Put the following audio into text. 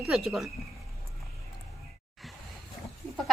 வச்சுக்கணும். இப்போ.